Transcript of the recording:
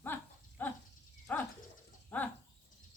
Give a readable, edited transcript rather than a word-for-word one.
มา มา มา มา.